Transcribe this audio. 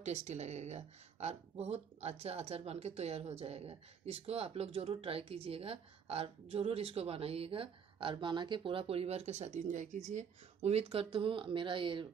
Tasty लगेगा और बहुत अच्छा अचार बन के तैयार हो जाएगा। इसको आप लोग ज़रूर ट्राई कीजिएगा और ज़रूर इसको बनाइएगा और बना के पूरा परिवार के साथ एंजॉय कीजिए। उम्मीद करता हूँ मेरा ये।